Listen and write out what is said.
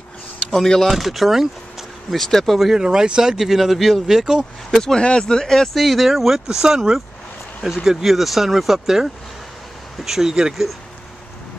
On the Elantra Touring. Let me step over here to the right side, give you another view of the vehicle. This one has the SE there with the sunroof. There's a good view of the sunroof up there. Make sure you get a good